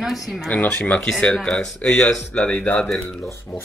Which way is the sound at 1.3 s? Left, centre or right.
Centre.